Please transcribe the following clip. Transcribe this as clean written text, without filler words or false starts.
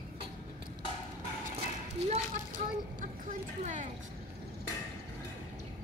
លោកអត់ឃើញឆ្មា។